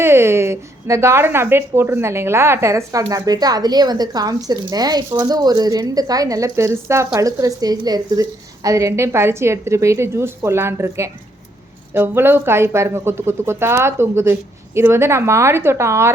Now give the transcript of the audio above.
இந்த garden update போட்டிருந்தேன் இல்லைங்களா, terrace garden update, அதுலேயே வந்து காமிச்சிருந்தேன். இப்போ வந்து ஒரு 2 காய் நல்லா பெருசாக பழுக்கிற ஸ்டேஜில் இருக்குது. அது ரெண்டையும் பறித்து எடுத்துகிட்டு போயிட்டு ஜூஸ் போடலான் இருக்கேன். எவ்வளவு காய் பாருங்கள், கொத்து கொத்து கொத்தா தொங்குது. இது வந்து நான் மாடி தோட்டம்.